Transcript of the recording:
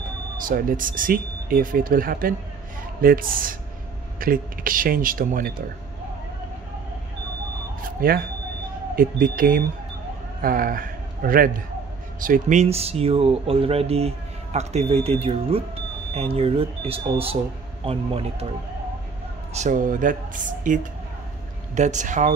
So let's see if it will happen. Let's click exchange to monitor. Yeah, it became red. So it means you already activated your root and your root is also on monitor. So that's it. That's how